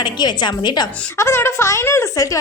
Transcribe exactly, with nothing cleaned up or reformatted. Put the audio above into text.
മടക്കി വെച്ചാൽ മതി കേട്ടോ. അപ്പോൾ നമ്മുടെ ഫൈനൽ റിസൾട്ട്.